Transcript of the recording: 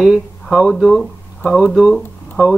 ಹೌದು, ಹೌದು, ಹೌದು.